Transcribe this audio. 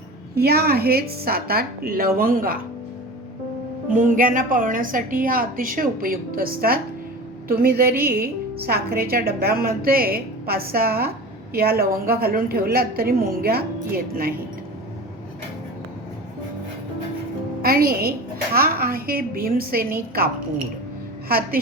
या आहेत 7-8 लवंगा. मुंग्यांना पळवण्यासाठी ह्या अतिशय उपयुक्त असतात. तुम्ही जरी साखरेच्या डब्यामध्ये 5-6 या लवंगा घालून ठेवलात तरी मुंग्या येत नाहीत. आणि हा आहे भीमसेनी कापूर. हा.